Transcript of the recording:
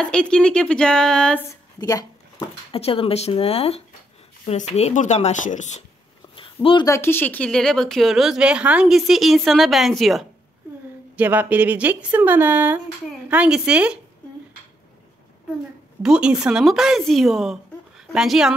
Etkinlik yapacağız. Hadi gel. Açalım başını. Burası değil. Buradan başlıyoruz. Buradaki şekillere bakıyoruz ve hangisi insana benziyor? Cevap verebilecek misin bana? Hangisi? Bu insana mı benziyor? Bence yanlış.